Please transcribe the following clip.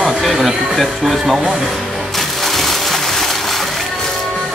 Okay, I'm gonna cook that to a small one.